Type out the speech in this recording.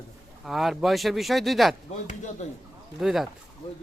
আর বয়সের বিষয় দুই দাঁত। বয়স দুই দাঁত ভাই। দুই দাঁত।